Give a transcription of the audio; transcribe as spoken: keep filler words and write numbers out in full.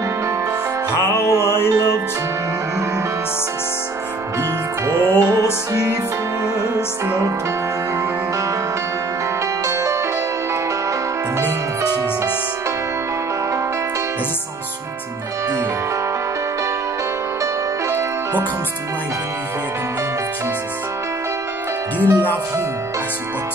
How I love Jesus, because he first loved me. The name of Jesus. Does it sound sweet in your ear? What comes to mind when you hear the name of Jesus? Do you love him as you ought?